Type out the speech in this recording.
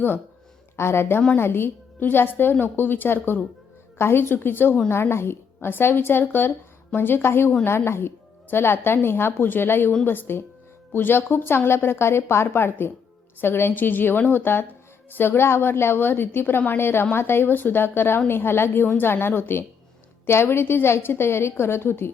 ग. आराध्या म्हणाली, तू जास्त नको विचार करू, काही चुकीचं होणार नाही. असा विचार कर म्हणजे काही होणार नाही. चल आता नेहा पूजेला येऊन बसते. पूजा खूप चांगल्या प्रकारे पार पाडते. सगळ्यांची जेवण होतात. सगळं आवरल्यावर रीतीप्रमाणे रमाताई व सुधाकरराव नेहाला घेऊन जाणार होते. त्यावेळी ती जायची तयारी करत होती.